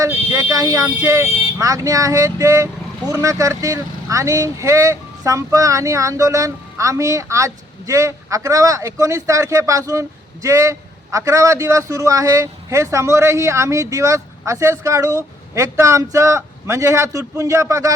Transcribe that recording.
जे काही आमचे मागणी आहे ते पूर्ण करतील आणि हे संप आणि आंदोलन आम्ही आज जे 11वा 19 तारखेपासून जे 11वा दिवस सुरू आहे, हे समोरही आम्ही दिवस असेच काढू. एक तर आमचं म्हणजे ह्या तुटपुंज्या पगार.